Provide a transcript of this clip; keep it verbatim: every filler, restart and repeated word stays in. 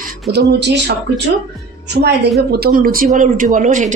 প্রথম লুচি সব কিছু সময় দেখবে, প্রথম লুচি বলো রুটি বলো সেটা।